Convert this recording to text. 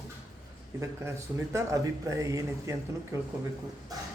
ಇದಕ್ಕೆ ಸುನೀತಾನ ಅಭಿಪ್ರಾಯ ಏನೈತಿ ಅಂತಲೂ ಕೇಳ್ಕೋಬೇಕು.